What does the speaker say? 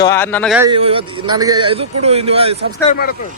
ನನಗೆ ಇದು ಕೊಡು, ನೀವು ಸಬ್ಸ್ಕ್ರೈಬ್ ಮಾಡ್ಕೊ.